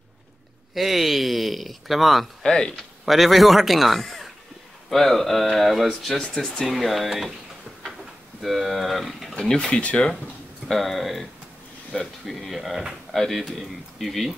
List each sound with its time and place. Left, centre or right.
0.7 s speech: centre
2.4 s speech: centre
2.7 s speech: centre
6.1 s speech: centre
6.6 s speech: centre
8.4 s speech: centre
9.4 s speech: centre
10.7 s speech: centre